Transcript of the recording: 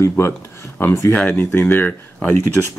But if you had anything there, you could just